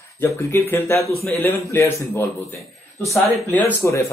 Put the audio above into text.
जब क्रिकेट खेलता है तो उसमें 11 प्लेयर्स इन्वॉल्व होते हैं, तो सारे प्लेयर्स को रेफर।